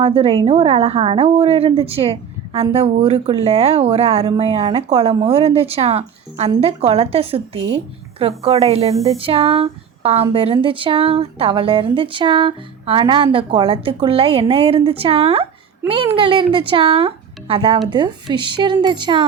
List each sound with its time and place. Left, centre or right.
0.0 s a woman's voice: right